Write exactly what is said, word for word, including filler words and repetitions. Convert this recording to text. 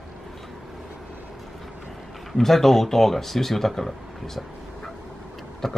唔使倒好多㗎，少少得㗎啦，其實。得㗎。